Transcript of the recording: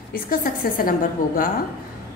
इसका successor number होगा।